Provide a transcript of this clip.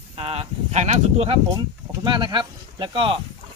ถังน้ำส่วนตัวครับผมขอบคุณมากนะครับ แล้วก็